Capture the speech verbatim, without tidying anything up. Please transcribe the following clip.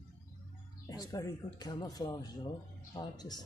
It's very good camouflage though. Hard to